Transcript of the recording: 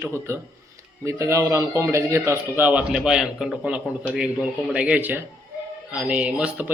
होतं. मी तर गावरान कोंबड्याच घेत असतो गावातल्या बायांकडं, कोणाकडं तरी एक दोन कोंबड्या घ्यायच्या आणि मस्त.